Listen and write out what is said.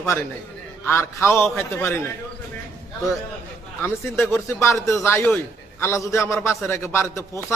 পারি নাই, আর খাওয়াও খাইতে পারি নাই। তো আমি চিন্তা করছি বাড়িতে যাই, ওই আল্লাহ যদি আমার বাসের আগে বাড়িতে পৌঁছা।